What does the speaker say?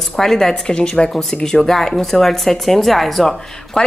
As qualidades que a gente vai conseguir jogar em um celular de R$ 700, ó.